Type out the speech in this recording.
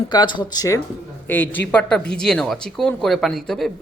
কাজ হচ্ছে এই ড্রিপারটা ভিজিয়ে নেওয়া, চিকন করে পানি দিতে হবে।